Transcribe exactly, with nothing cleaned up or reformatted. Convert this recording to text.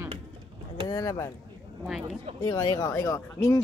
안전 여러분. 뭐하니? 이거 이거 이거 민.